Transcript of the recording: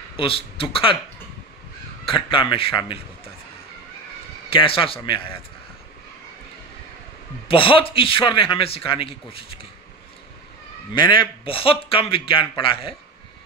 उस दुखद घटना में शामिल होता था। कैसा समय आया था। बहुत ईश्वर ने हमें सिखाने की कोशिश की। मैंने बहुत कम विज्ञान पढ़ा है।